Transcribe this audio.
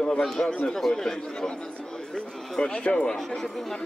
Żadne społeczeństwo. Kościoła.